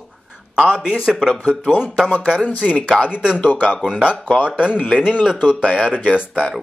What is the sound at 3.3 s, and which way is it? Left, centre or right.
Speech, left.